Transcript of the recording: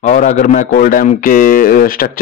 और अगर मैं कोल डैम के स्ट्रक्चर